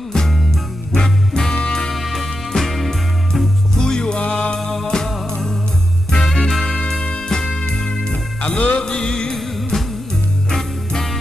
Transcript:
For who you are. I love you.